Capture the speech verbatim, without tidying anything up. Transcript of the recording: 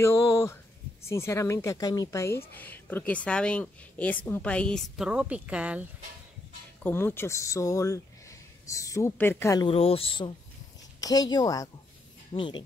Yo, sinceramente, acá en mi país, porque saben, es un país tropical, con mucho sol, súper caluroso. ¿Qué yo hago? Miren.